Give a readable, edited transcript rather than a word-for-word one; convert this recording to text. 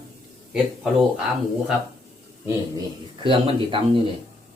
เฮ็ดพะโล้ขาหมูครับ นี่เครื่องมันที่ตำอยู่นี่